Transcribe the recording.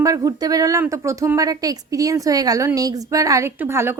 ঘুরতে বেরোলাম তো প্রথমবার একটা এক্সপিরিয়েন্স হয়ে গেল, নেক্সট বার আর একটু ভালো।